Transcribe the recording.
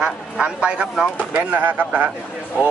หันไปครับน้องเบนซ์นะฮะครับนะฮะโอ้